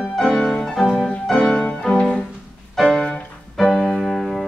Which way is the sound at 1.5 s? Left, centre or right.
Centre.